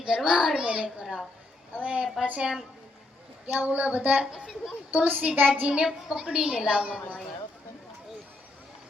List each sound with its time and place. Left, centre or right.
0.3 s a child's voice: centre; by 2.5 s right
3.6 s a woman's voice: right
4.3 s a child's voice: centre
4.9 s a woman's voice: right
5.7 s a child's voice: centre